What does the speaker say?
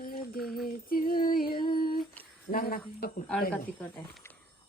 അവൾ കത്തിക്കോട്ടെ.